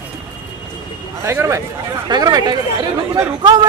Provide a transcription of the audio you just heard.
Tiger भाई, tiger भाई, tiger, अरे रुको रुको।